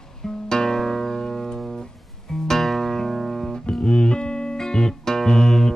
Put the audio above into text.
嗯嗯嗯。